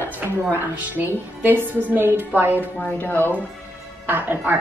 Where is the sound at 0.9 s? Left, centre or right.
Right.